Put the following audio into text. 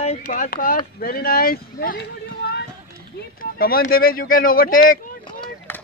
Fast, fast, very nice. Very good, you are. Come on, Devesh, you can overtake. Good, good.